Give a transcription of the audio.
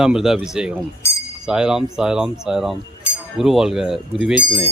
அமிர்த அபிஷேகம். சாய்ராம் சாய்ராம் சாய்ராம். குரு வாழ்க, குருவே துணை.